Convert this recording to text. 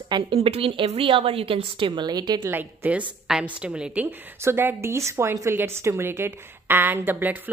And in between every hour you can stimulate it like this. I am stimulating so that these points will get stimulated and the blood flow.